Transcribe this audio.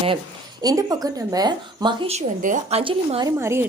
இந்த பக்கம் நம்ம மகேஷ் வந்து அஞ்சலி மாறி மாறி.